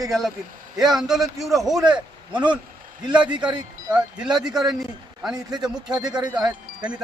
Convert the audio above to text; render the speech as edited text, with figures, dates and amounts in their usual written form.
घ्यायला लागतील. हे आंदोलन तीव्र होऊ नये म्हणून जिल्हाधिकाऱ्यांनी आणि इथले जे मुख्य अधिकारी आहेत त्यांनी.